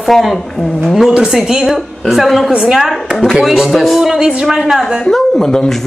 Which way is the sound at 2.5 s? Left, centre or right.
Centre.